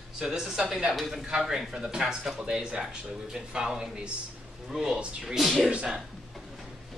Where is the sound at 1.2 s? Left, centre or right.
Centre.